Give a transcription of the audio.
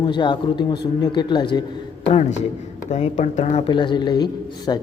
છે. આકૃતિમાં શૂન્ય કેટલા છે? ત્રણ છે. તો અહીં પણ ત્રણ આપેલા છે, એટલે એ સાચું.